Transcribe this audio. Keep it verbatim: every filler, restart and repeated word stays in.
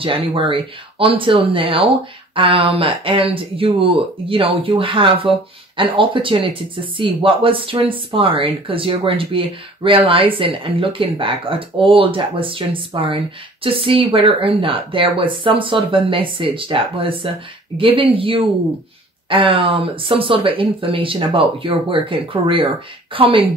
January until now. Um, and you, you know, you have uh, an opportunity to see what was transpiring, because you're going to be realizing and looking back at all that was transpiring to see whether or not there was some sort of a message that was uh, giving you um, some sort of information about your work and career coming.